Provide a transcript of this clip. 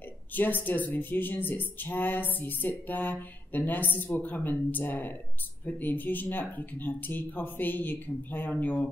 It just deals with infusions. It's chairs, you sit there, the nurses will come and put the infusion up. You can have tea, coffee, you can play on your